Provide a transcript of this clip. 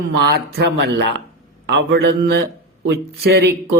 മാത്രമല്ല, അവിടുന്ന് ഉച്ചരിക്കുന്ന.